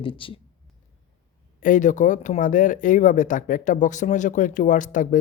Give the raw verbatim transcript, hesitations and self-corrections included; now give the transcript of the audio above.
দিচ্ছি। এই দেখো, তোমাদের এইভাবে থাকবে, একটা বক্সের মধ্যে কয়েকটি ওয়ার্ডস থাকবে।